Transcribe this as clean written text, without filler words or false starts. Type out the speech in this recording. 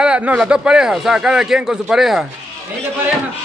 No, las dos parejas, o sea, cada quien con su pareja. ¿De pareja?